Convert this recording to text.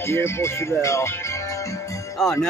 Beautiful Chevelle. Oh no.